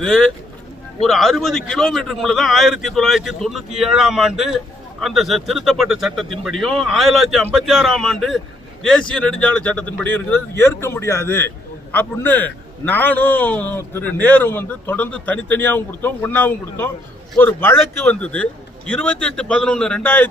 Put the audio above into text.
ஒரு 60 கிலோமீட்டருக்கு மேல தான் 1997ஆம் ஆண்டு அந்த திருத்தப்பட்ட சட்டத்தின்படியும் 1956ஆம் ஆண்டு தேசிய நெடுஞ்சாலை சட்டத்தின்படியும் இருக்கிறது, ஏற்க முடியாது அப்படின்னு நானும் திரு நேரும் வந்து தொடர்ந்து தனித்தனியாகவும் கொடுத்தோம், ஒன்னாவும் கொடுத்தோம். ஒரு வழக்கு வந்தது. 28/11.